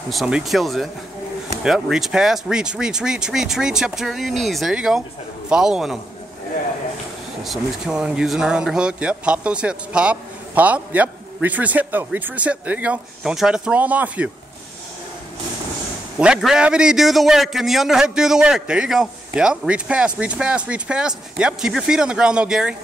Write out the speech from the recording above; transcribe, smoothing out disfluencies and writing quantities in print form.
When somebody kills it. Yep, reach past, reach, reach, reach, reach, reach up to your knees. There you go. Following them. So somebody's killing, using her underhook. Yep, pop those hips. Pop, pop, yep. Reach for his hip, though. Reach for his hip. There you go. Don't try to throw him off you. Let gravity do the work and the underhook do the work. There you go. Yep, reach past, reach past, reach past. Yep, keep your feet on the ground though, Gary.